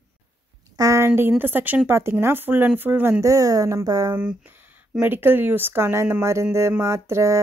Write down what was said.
And இந்த section பார்த்தீங்கன்னா full and full வந்து நம்ம மெடிக்கல் யூஸ்க்கான இந்த மருந்து, மாத்திரை.